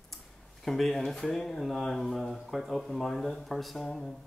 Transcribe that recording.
It can be anything, and I'm a quite open-minded person. And